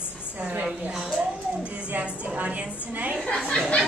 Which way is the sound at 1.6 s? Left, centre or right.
Right.